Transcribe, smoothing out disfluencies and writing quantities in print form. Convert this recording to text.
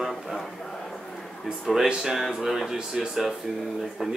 Inspirations, where would you see yourself in like the